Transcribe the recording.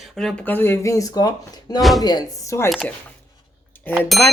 Że pokazuję wińsko. No więc, słuchajcie. Dwa